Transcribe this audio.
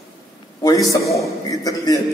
为什么你的脸？